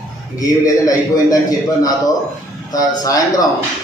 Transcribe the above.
ఇంకేమి లేదండి, అయిపోయిందని చెప్పారు నాతో. సాయంత్రం.